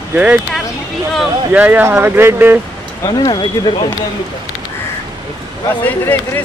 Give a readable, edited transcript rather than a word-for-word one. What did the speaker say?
Great. Happy to be home. Yeah, have a great day. नहीं ma'am, एक इधर पे।